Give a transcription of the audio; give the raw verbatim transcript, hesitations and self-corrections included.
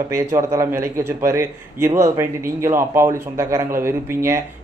பேச்சுவார்த்தைலாம் விலக்கி வச்சிருப்பாரு. இருபதாவது பாயிண்ட், நீங்களும் அப்பாவளி சொந்தக்காரங்களை வெறுப்பீங்க.